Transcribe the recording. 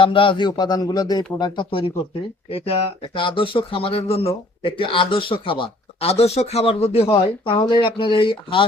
আমরা যে উপাদানগুলো দিয়ে এই প্রোডাক্টটা তৈরি করছি, এটা একটা আদর্শ খামারের জন্য একটি আদর্শ খাবার। আদর্শ খাবার যদি হয় তাহলে আপনার এই হাঁস।